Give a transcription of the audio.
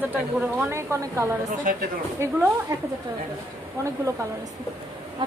টাকা করে, অনেক অনেক কালার আছে। এগুলো 1000 টাকা করে, অনেকগুলো কালার আছে।